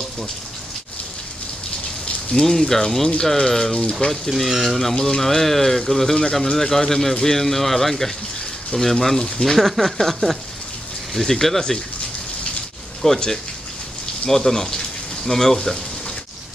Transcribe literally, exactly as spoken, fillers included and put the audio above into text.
Nunca, nunca un coche ni una moto. Una vez conocí una camioneta que a veces me fui en Nueva Barranca con mi hermano. Nunca. Bicicleta sí. Coche, moto no, no me gusta.